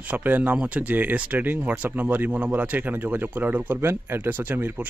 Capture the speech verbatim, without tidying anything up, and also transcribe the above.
শপের নাম হচ্ছে J S trading. WhatsApp number, imo number আছে, এখানে যোগাযোগ করে অর্ডার করবেন। অ্যাড্রেস হচ্ছে মিরপুর।